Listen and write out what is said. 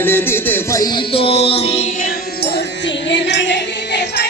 ನಡೆದಿದೆ phyto. CM ಕುರ್ಚಿಗೆ ನಡೆದಿದೆ.